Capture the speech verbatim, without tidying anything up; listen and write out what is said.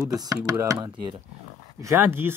Ajuda a segurar a madeira. Já diz.